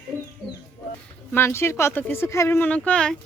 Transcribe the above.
মানুষের কত কিছু খাবির মনে কয়।